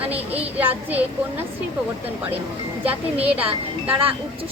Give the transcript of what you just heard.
মানে এই রাজ্যে কন্যাশ্রীর প্রবর্তন করেন, যাতে মেয়েরা তারা উচ্চ।